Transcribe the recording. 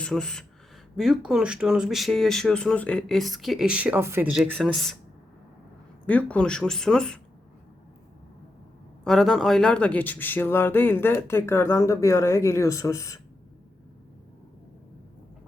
Büyük konuştuğunuz bir şeyi yaşıyorsunuz. Eski eşi affedeceksiniz. Büyük konuşmuşsunuz. Aradan aylar da geçmiş, yıllar değil de tekrardan da bir araya geliyorsunuz.